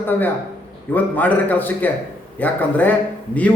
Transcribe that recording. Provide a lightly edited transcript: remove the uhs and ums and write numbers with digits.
ಕರ್ತವ್ಯ ಇವತ್ತು ಮಾಡಿರೋ ಕೆಲಸಕ್ಕೆ. ಯಾಕಂದರೆ ನೀವು.